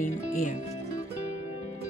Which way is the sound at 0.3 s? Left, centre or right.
Left.